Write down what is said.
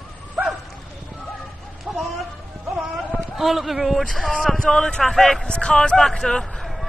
All up the road, stopped all the traffic, there's cars backed up.